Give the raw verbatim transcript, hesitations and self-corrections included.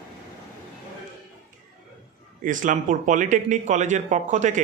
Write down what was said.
Islampur polytechnic কলেজের পক্ষ থেকে।